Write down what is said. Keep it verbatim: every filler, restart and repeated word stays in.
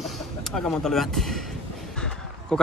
Aika monta lyöntiä. Kuka?